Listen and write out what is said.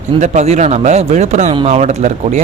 இந்த பதிவில் நம்ம விழுப்புரம் மாவட்டத்தில் இருக்கக்கூடிய